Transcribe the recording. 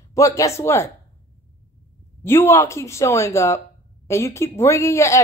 But guess what? You all keep showing up and you keep bringing your